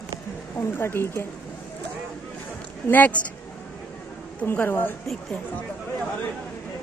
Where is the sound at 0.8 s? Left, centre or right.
Left.